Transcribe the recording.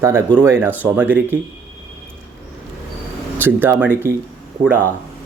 తన గురువైన సోమగిరికి, చింతామణికి కూడా.